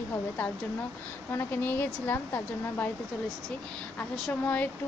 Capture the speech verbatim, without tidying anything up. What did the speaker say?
হবে, তার জন্য ওনাকে নিয়ে গেছিলাম, তার জন্য বাড়িতে চলে এসেছি। আসার সময় একটু।